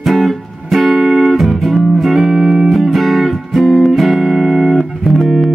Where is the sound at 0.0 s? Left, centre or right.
Centre.